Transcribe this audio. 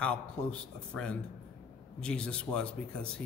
How close a friend Jesus was, because he